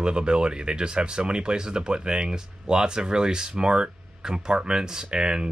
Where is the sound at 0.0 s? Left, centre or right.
Right.